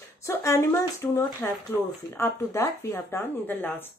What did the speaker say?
So animals do not have chlorophyll. Up to that we have done in the last